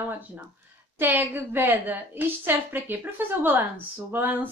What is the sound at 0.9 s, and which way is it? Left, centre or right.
A woman's voice, right.